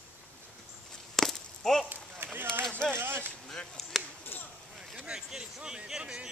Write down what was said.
Ball. All right, get it, Steve. Get it, Steve.